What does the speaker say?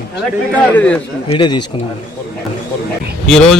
Video తీసుకున్నాను. ఈరోజు.